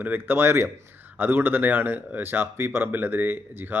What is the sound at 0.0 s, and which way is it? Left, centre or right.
Speech, right.